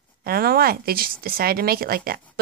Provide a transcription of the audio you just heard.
I don't know why. They just decided to make it like that.